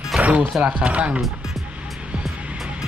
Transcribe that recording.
ดูสลักขาตั้งดู